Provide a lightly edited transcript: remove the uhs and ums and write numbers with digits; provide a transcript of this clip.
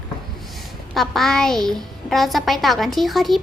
ต่อไปเราจะไปต่อกันที่ข้อที่